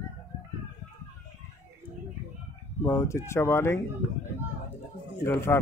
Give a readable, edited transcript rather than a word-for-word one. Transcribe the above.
बहुत अच्छा bowling. Golfer.